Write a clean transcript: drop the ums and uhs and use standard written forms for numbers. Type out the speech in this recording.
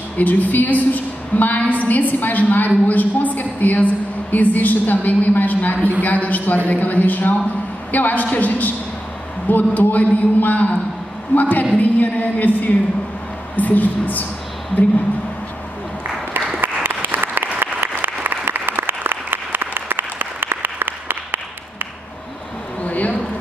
edifícios, mas nesse imaginário hoje, com certeza, existe também um imaginário ligado à história daquela região. Eu acho que a gente botou ali uma pedrinha, né, nesse edifício. Obrigada. Sou eu?